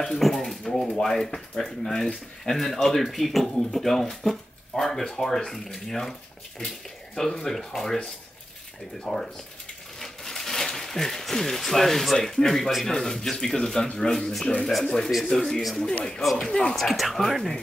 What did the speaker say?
Is more worldwide recognized, and then other people who aren't guitarists even, you know? Like, Toten's a guitarist, like guitarist. Slash is like everybody knows him just because of Guns N' Roses and shit like that. So like they associate him with like, oh, top hat. Guitar.